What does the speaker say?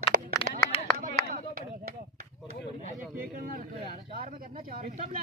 4 में करना, 4 में।